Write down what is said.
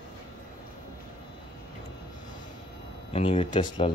Anyway, Tesla.